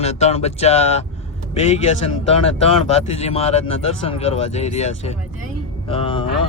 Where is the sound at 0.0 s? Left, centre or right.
Centre.